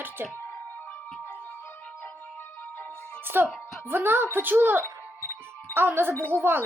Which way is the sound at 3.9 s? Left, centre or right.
Right.